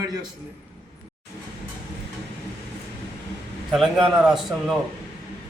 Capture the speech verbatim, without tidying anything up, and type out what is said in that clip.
చేస్తుంది. తెలంగాణ రాష్ట్రంలో.